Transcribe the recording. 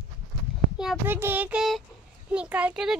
यहाँ पे देख निकाल के।